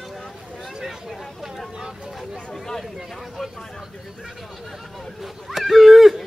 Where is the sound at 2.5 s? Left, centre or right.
Centre.